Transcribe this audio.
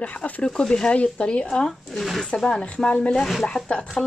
رح افركه بهاي الطريقة السبانخ مع الملح لحتى اتخلص.